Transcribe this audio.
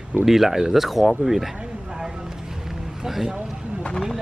Đi lại là rất khó quý vị này. Đấy.